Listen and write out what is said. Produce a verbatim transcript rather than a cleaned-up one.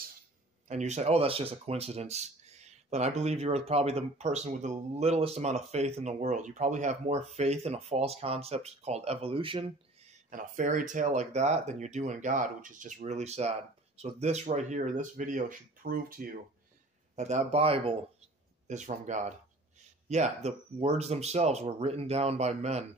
And you say, oh, that's just a coincidence, then I believe you're probably the person with the littlest amount of faith in the world. You probably have more faith in a false concept called evolution and a fairy tale like that than you do in God, which is just really sad. So this right here, this video should prove to you that that Bible is from God. Yeah, the words themselves were written down by men.